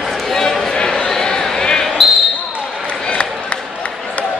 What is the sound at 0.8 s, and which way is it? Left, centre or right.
Basketball bounce, centre.